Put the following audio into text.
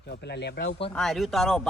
તો પેલા લેબડા ઉપર. આ રહ્યું તારો.